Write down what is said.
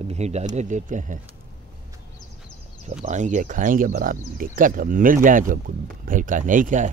अभी डाले देते हैं, सब आएंगे खाएंगे, बड़ा दिक्कत है। मिल जाए तो फिर कहना ही क्या है।